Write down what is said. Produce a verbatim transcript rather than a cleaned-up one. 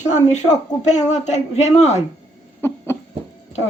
Пішла мішок купила, та й вже маю. То